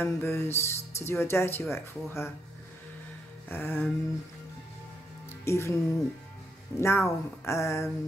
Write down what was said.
Members to do her dirty work for her. Even now,